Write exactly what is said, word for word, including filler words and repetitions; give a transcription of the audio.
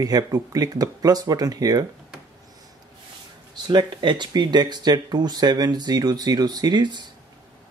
We have to click the plus button here. Select H P DeskJet two seven zero zero series.